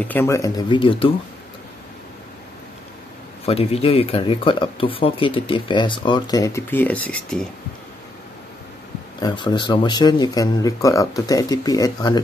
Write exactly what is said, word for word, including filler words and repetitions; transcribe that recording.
The camera and the video too. For the video, you can record up to four K thirty F P S or ten eighty p at sixty. And for the slow motion, you can record up to ten eighty p at hundred.